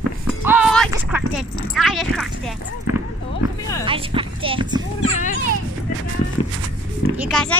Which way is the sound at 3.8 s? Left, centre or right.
Centre.